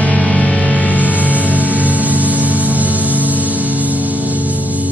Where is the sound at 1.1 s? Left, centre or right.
Right.